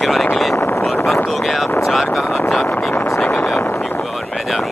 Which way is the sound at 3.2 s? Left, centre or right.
Left.